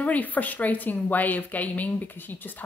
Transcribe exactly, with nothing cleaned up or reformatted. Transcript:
A really frustrating way of gaming because you just have